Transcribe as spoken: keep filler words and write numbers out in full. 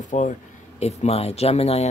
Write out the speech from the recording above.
For if my Gemini.